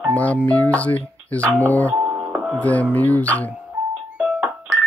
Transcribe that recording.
My music is more than music.